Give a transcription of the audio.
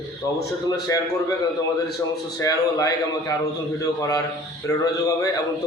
তো অবশ্যই তোমরা শেয়ার করবে, কারণ তোমাদের এই সমস্ত শেয়ার ও লাইক আমাকে আরও নতুন ভিডিও করার প্রেরণা যোগাবে এবং।